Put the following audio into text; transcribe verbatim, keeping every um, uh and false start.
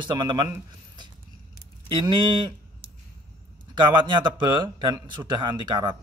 Teman-teman, ini kawatnya tebel dan sudah anti karat.